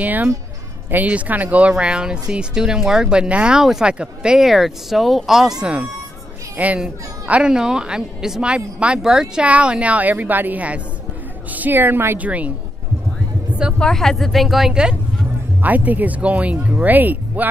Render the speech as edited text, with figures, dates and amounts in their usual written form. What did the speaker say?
Gym, and you just kind of go around and see student work. But now it's like a fair. It's so awesome. And I don't know, it's my birth child, and now everybody has sharing my dream. So far, has it been going good? I think it's going great. Well,